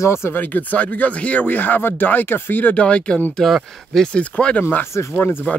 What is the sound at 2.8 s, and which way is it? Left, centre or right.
Speech, left.